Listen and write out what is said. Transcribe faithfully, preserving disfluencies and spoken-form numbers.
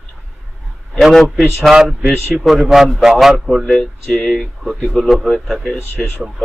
MOP সার বেশি পরিমাণ ব্যবহার করলে যে ক্ষতিগুলো হয়ে থাকে সে সম্পর্কে।